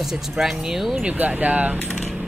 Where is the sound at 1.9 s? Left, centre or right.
Centre.